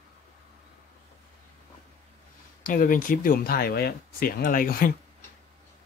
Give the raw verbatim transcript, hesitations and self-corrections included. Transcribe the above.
น่าจะเป็นคลิปที่ผมถ่ายไว้อะเสียงอะไรก็ไม่